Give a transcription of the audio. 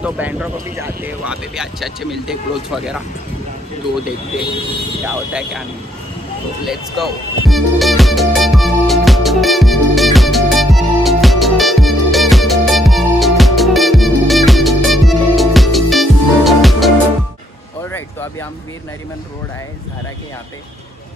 तो बांद्रा को भी जाते हैं, वहाँ पे भी अच्छे अच्छे मिलते हैं क्लोथ्स वगैरह, तो देखते हैं क्या होता है क्या नहीं। तो let's go. Alright, तो अभी हम वीर नरीमन रोड आए ज़ारा के यहाँ पे।